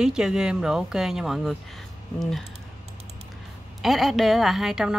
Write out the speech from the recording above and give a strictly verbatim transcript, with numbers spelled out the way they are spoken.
Chơi game rồi ok nha mọi người. ét ét đê là hai trăm.